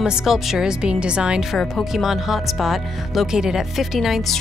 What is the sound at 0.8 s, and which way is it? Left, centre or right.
Speech, right.